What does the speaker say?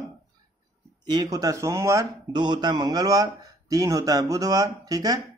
एक होता है सोमवार, दो होता है मंगलवार, तीन होता है बुधवार, ठीक है।